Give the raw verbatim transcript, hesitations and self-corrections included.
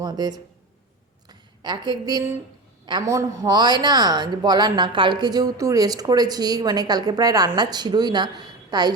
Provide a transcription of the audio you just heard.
তোমাদের। এক এক দিন এমন হয় না যে বলার না। কালকে যেহেতু রেস্ট করেছি, মানে কালকে প্রায় রান্না ছিলই না, তাই।